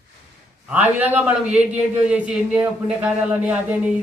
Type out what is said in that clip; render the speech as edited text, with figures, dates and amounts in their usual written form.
ఆ విధంగా మనం ఏంటి ఏంటో చేసి ఎన్ని పుణ్యకార్యాలని అదేని.